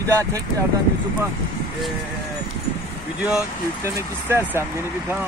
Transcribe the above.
Bir daha tekrardan YouTube'a video yüklemek istersem, yeni bir kanal.